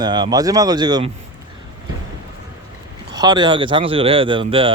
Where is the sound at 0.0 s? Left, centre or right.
Centre.